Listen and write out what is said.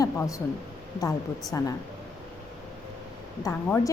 নাপাওঁচোন ডালবুট চানা। ডাঙৰ যে।